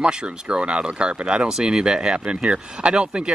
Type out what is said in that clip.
Mushrooms growing out of the carpet. I don't see any of that happening here. I don't think